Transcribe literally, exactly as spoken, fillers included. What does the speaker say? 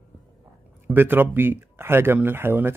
بتربي حاجة من الحيوانات.